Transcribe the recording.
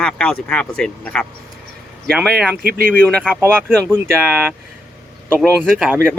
ภาพ 95%นะครับ ยังไม่ได้ทำคลิปรีวิวนะครับ เพราะว่าเครื่องเพิ่งจะ ตกลงซื้อขายมาจาก